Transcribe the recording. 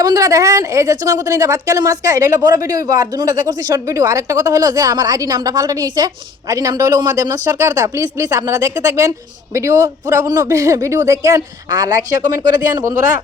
বন্ধুরা দেখেন, এই যে চুঙা কুতনি ভাত খেলে মাছ খায়, এটা হলো বড় ভিডিও হইব, আর দুটা যা করছি শর্ট ভিডিও। আরেকটা কথা হলো যে আমার আইডি নামটা পাল্টা নিয়েছে, আইডি নামটা হলো উমা দেবনাথ সরকার। তা প্লিজ প্লিজ আপনারা দেখতে থাকবেন ভিডিও, পুরোপূর্ণ ভিডিও দেখেন আর like share comment করে দিন বন্ধুরা।